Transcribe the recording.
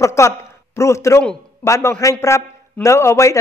ប្រាកដ ព្រោះទ្រង់បានបង្ហាញប្រាប់នៅអ្វីដែល